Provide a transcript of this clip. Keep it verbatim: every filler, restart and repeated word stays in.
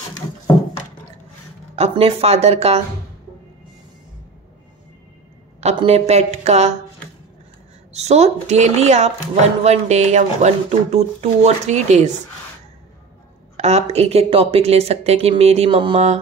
अपने फादर का, अपने पेट का। सो, डेली आप one one day या one two to to और थ्री डेज आप एक एक टॉपिक ले सकते हैं कि मेरी मम्मा।